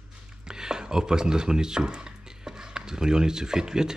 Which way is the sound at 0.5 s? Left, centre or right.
Centre.